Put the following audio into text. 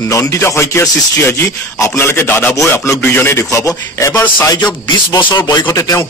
নন্দিতা শইকীয়াৰ সৃষ্টি আজি আপোনালোকে দাদা বৌ আপোনালোক দুইজনে দেখুৱাব। এবাৰ চাই যাওক, 20 বছৰ বয়সতে তেওঁ।